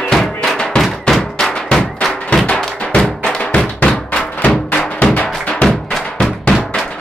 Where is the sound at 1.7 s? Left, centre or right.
Centre.